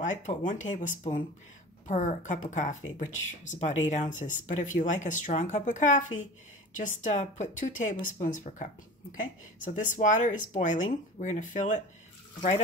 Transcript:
I put 1 tablespoon per cup of coffee, which is about 8 ounces. But if you like a strong cup of coffee, just put 2 tablespoons per cup. Okay, so this water is boiling. We're going to fill it right